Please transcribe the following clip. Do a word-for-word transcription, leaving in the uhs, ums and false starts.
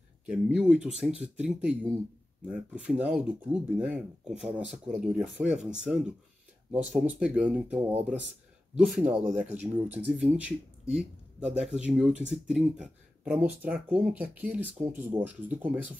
Que é mil oitocentos e trinta e um, né? Para o final do clube, né, conforme a nossa curadoria foi avançando, nós fomos pegando então obras do final da década de mil oitocentos e vinte e da década de mil oitocentos e trinta, para mostrar como que aqueles contos góticos do começo